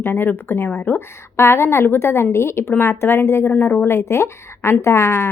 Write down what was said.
ఇంట్లోనే రుబ్బుకునేవారు. బాగా నలుగుతుందండి. ఇప్పుడు మా అత్తవారింటి దగ్గర ఉన్న రోల్ అయితే అంత.